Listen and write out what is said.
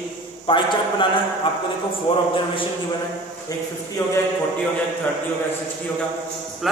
Pie chart बनाना है आपको। देखो 4 ऑब्जर्वेशन गिवन है, एक 50 हो गया, एक 40 हो गया, एक 30 हो गया, एक 60 हो गया, प्लस।